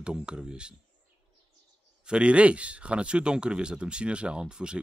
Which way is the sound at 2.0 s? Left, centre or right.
Right.